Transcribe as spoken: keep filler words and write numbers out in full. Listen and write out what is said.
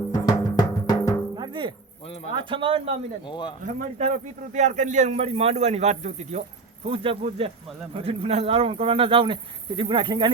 નાગજી, હાથમાં આવે ને મામીને. હોવા. હવે મારી તારો પિતૃ તૈયાર કરી લે, હું મારી માંડવાની વાત જોતી હતી હો. પૂછજે પૂછજે, હું ગુના લારો કરવાના જાવ ને તેથી ગુના ખેંગા.